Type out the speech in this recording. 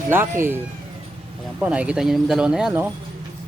Lucky. Ayan po, nakikita niyo yung dalawa na yan, no?